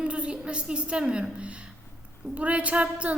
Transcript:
Dümdüz gitmesini istemiyorum. Buraya çarptığında